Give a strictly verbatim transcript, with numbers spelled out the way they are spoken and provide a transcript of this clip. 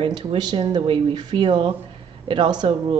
Intuition, the way we feel. It also rules